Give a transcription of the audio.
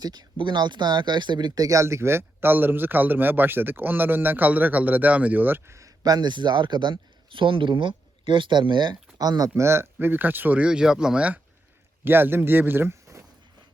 Bugün 6 tane arkadaşla birlikte geldik ve dallarımızı kaldırmaya başladık. Onlar önden kaldıra kaldıra devam ediyorlar. Ben de size arkadan son durumu göstermeye, anlatmaya ve birkaç soruyu cevaplamaya geldim diyebilirim.